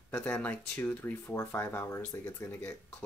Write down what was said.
But then like 2, 3, 4, 5 hours, like it's gonna get